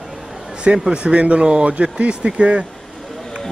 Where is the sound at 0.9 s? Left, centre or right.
Right.